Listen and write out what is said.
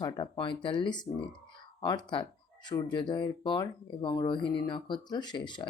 6টা 45 মিনিট, অর্থাৎ সূর্যোদয়ের পর এবং রোহিণী নক্ষত্র শেষ হয়।